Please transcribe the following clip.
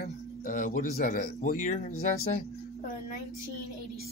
What is that? What year does that say? 1986.